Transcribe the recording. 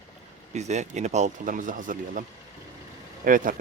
Biz de yeni baltalarımızı hazırlayalım. Evet.